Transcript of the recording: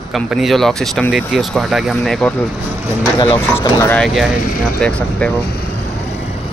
Company जो lock system देती है उसको हटा के हमने एक और जंजीर का लॉक सिस्टम लगाया गया है, जिसमें आप देख सकते हो।